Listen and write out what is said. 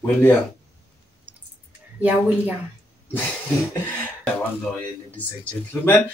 William. Ya William. Waloye, ladies and gentlemen.